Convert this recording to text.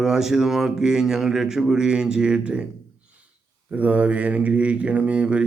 പ്രകാശിതമാക്കുകയും ഞങ്ങൾ രക്ഷപ്പെടുകയും ചെയ്യട്ടെ. കർത്താവെ, അനുഗ്രഹിക്കണമേ.